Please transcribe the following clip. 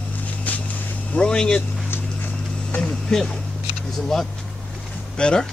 Growing it in the pit is a lot better.